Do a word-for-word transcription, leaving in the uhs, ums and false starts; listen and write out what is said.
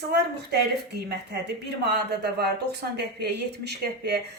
Müxtəlif qiymətədir. bir manata da var, doxsan qəpiyə, yetmiş qəpiyə.